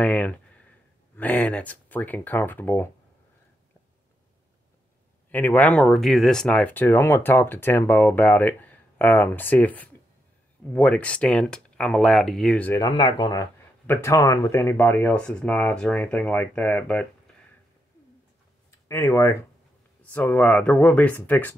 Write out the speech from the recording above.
Man, that's freaking comfortable. Anyway, I'm going to review this knife too. I'm going to talk to Tembo about it, see if what extent I'm allowed to use it. I'm not going to baton with anybody else's knives or anything like that. But anyway, so there will be some fixed